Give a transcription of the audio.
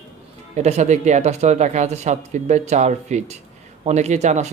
এটার সাথে একটি অ্যাটাচ টয়লেট রাখা আছে 7 feet by 4 fit. অনেকেই চান আসলে।